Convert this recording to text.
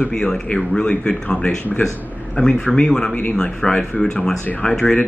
Would be like a really good combination because, I mean, for me, when I'm eating like fried foods, I want to stay hydrated.